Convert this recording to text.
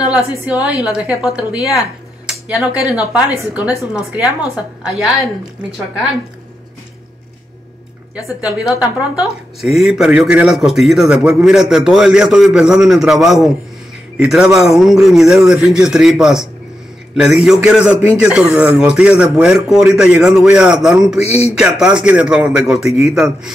No las hice hoy y las dejé para otro día. Ya no quieres nopales y con eso nos criamos allá en Michoacán. ¿Ya se te olvidó tan pronto? Sí, pero yo quería las costillitas de puerco. Mira, todo el día estoy pensando en el trabajo. Y traeba un gruñidero de pinches tripas. Le dije, yo quiero esas pinches costillas de puerco. Ahorita llegando voy a dar un pinche atasque de costillitas.